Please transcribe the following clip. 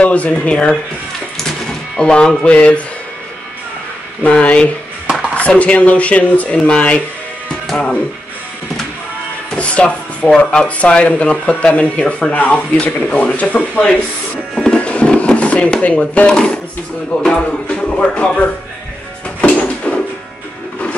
Those in here, along with my suntan lotions and my stuff for outside. I'm going to put them in here for now. These are going to go in a different place. Same thing with this. This is going to go down in my Tupperware cupboard.